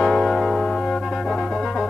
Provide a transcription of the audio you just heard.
(no speech)